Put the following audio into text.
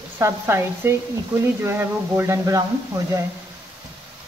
सब साइड से इक्वली जो है वो गोल्डन ब्राउन हो जाए।